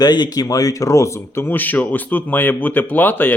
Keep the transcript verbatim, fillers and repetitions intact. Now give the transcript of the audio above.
Які мають розум, тому що ось тут має бути плата.